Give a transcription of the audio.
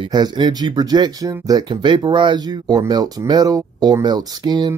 Has energy projection that can vaporize you or melt metal or melt skin.